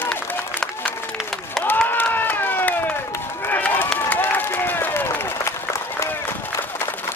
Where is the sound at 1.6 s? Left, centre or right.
Left.